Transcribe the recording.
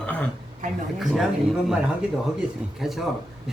발명했어요. 그냥 이것만 하기도 하기 해서.